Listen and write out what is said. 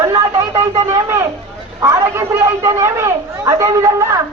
108 అయితేనేమి, ఆరోగ్యశ్రీ అయితేనేమి, అదే విధంగా.